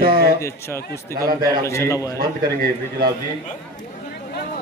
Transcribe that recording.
बहुत ही अच्छा कुश्ती का मुकाबला चला हुआ है। करेंगे बृजलाल जी।